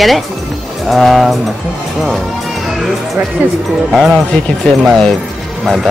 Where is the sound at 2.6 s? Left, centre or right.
Centre.